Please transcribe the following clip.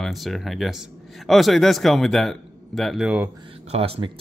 Balancer, I guess. Oh, so it does come with that little Kosmic